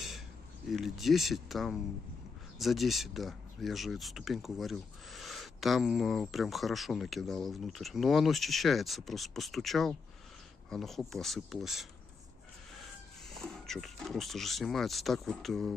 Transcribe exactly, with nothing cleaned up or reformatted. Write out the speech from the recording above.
Или десять, там за десять, да. Я же эту ступеньку варил. Там прям хорошо накидало внутрь. Но оно счищается, просто постучал, оно хоп, осыпалось. Что тут просто же снимается. Так вот.